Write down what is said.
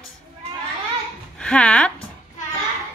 Hat.